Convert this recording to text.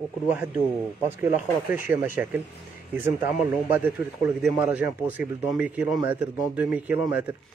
وكل واحد، parce que الآخر فيه شي مشاكل لازم تعمل لهم. بعد تولي تقول لك démarrage impossible dans 1000 kilomètres، dans 2000 كيلومتر.